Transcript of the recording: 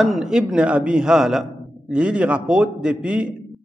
An Ibn Abi Hala, li, li raport depi